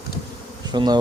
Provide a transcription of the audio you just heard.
Що на